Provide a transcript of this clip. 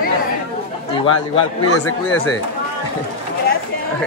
Igual, igual, cuídese, cuídese. Gracias.